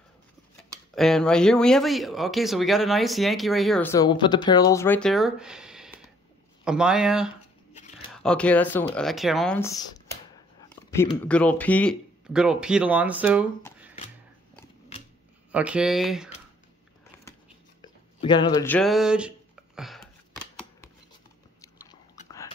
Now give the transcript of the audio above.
And right here we have a, okay, so we got a nice Yankee right here. So we'll put the parallels right there. Amaya. Okay, that counts. Pete, good old Pete Alonso. Okay. We got another Judge.